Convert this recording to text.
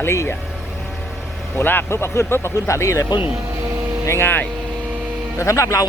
ลี่อ่ะ โหลากปุ๊บเอาขึ้นปุ๊บเอาขึ้นสาลี่เลยปึ้ง ง่ายๆ แต่สำหรับเรา